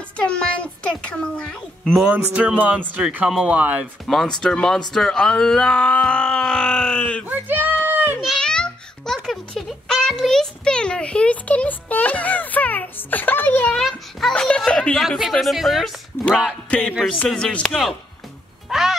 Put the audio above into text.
Monster, monster, come alive. Monster, monster, come alive. Monster, monster, alive! We're done! Now, welcome to the Adley Spinner. Who's gonna spin first? Oh yeah, oh yeah. You Rock, paper, scissors. spinning first? Rock, paper, scissors, go!